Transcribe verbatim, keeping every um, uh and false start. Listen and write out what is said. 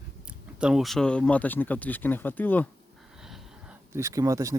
Тому що маточників трішки не хватило. Трішки маточників.